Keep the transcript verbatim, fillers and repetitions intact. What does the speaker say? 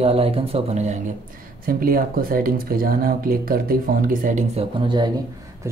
All icons open हो जाएंगे। Simply आपको सेटिंग्स पे जाना है और क्लिक करते ही फ़ोन की सेटिंग्स ओपन हो जाएगी। तो।